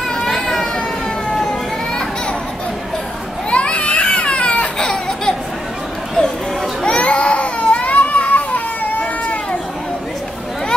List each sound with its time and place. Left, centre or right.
0.1 s children playing: centre
1.3 s a sound: centre
3.4 s baby cry: left
6.8 s baby cry: left